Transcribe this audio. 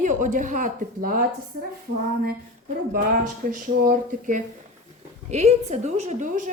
Одягати плаття, сарафани, рубашки, шортики. І це дуже-дуже.